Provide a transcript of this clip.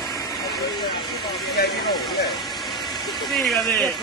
Sì,